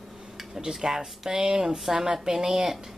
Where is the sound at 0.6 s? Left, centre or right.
Centre.